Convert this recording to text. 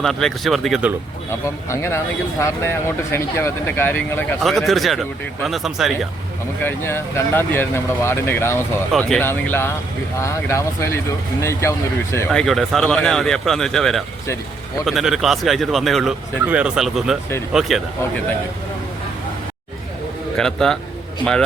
നാട്ടിലെ കൃഷി വർദ്ധിക്കത്തുള്ളൂ. അപ്പം അങ്ങനാണെങ്കിൽ സാറിനെ അങ്ങോട്ട് ക്ഷണിക്കാം, അതിന്റെ കാര്യങ്ങളെ അതൊക്കെ തീർച്ചയായിട്ടും വന്ന് സംസാരിക്കാം. നമുക്ക് കഴിഞ്ഞ 2-ാം തീയതി ആയിരുന്നു നമ്മുടെ വാർഡിന്റെ ഗ്രാമസഭ. അങ്ങനെയാണെങ്കിൽ ആ ഗ്രാമസഭയിൽ ഇത് ഉന്നയിക്കാവുന്ന ഒരു വിഷയം. ആയിക്കോട്ടെ, സാറ് പറഞ്ഞാൽ മതി, എപ്പോഴാന്ന് വെച്ചാൽ വരാം. ശരി. ഇപ്പം തന്നെ ഒരു ക്ലാസ് കഴിച്ചിട്ട് വന്നേ ഉള്ളൂ വേറെ സ്ഥലത്തുനിന്ന്. ശരി. ഓക്കെ, അതാ. Okay, thank you. കനത്ത മഴ.